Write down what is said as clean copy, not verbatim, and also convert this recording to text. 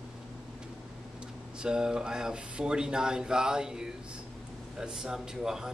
So I have 49 values that sum to 100.